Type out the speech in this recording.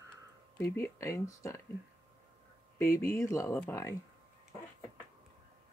Baby Einstein. Baby Lullaby.